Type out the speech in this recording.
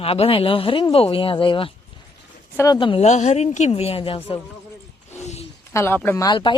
આ બધા લહરીને બહુ વ્યાં જાય. સર, તમે લહરીને કેમ વ્યાં જાવ છો? હાલો, આપણે માલ પાઈ.